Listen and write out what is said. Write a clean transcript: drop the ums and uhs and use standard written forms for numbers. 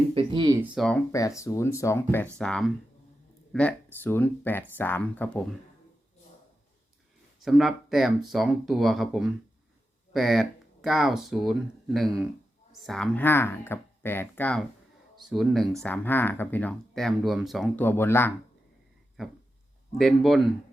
ไปที่ 280 283 และ 083 ครับผม สำหรับแต้ม 2 ตัวครับผม 890 135 กับ 890135 ครับพี่น้อง แต้มรวม 2 ตัวบนล่าง ครับ เด่นบน